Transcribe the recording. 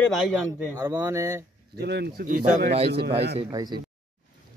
भाई जानते हैं। अरमान है। चलो इनसे भाई से।